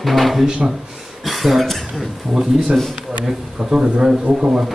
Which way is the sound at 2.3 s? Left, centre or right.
Centre.